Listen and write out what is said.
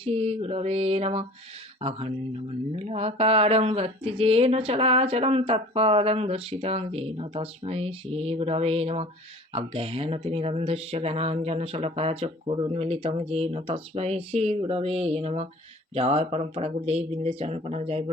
শ্রীগুরবে নমঃ। অখণ্ডমণ্ডলাকারং ব্যক্তি যেন চরাচরং তৎপদং দর্শিতং যেন তস্মৈ শ্রীগুরবে নমঃ। অজ্ঞানতিমিরন্ধস্য জ্ঞানাঞ্জনশলাকয়া চক্ষুরুন্মীলিতং যেন তস্মৈ শ্রীগুরবে নমঃ। জয় পরম্পরা গুরুদেব বৃন্দের চরণ প্রণাম। জয়।